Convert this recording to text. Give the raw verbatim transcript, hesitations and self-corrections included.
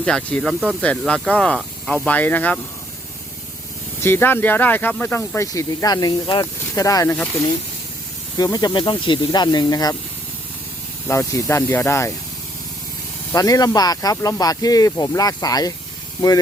จากฉีดลำต้นเสร็จเราก็เอาใบนะครับ ฉีดด้านเดียวได้ครับ ไม่ต้องไปฉีดอีกด้านหนึ่งก็ก็ได้นะครับ ตัวนี้ คือไม่จำเป็นต้องฉีดอีกด้านหนึ่งนะครับ เราฉีดด้านเดียวได้ ตอนนี้ลำบากครับลำบากที่ผมลากสายมือ